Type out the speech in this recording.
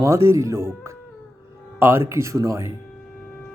আমাদেরই লোক, আর কিছু নয়।